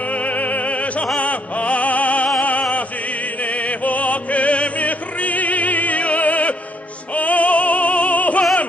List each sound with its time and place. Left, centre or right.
0.1 s opera: left
3.4 s opera: left
7.2 s music: left